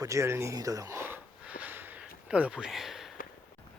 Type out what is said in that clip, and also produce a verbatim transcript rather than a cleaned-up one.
Podzielni i do domu. To do później.